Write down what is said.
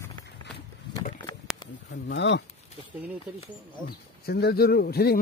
এইখন নাও। বস্তুখিনি উঠাই দিছোঁ। চেণ্ডেলযোৰ উঠি দিম।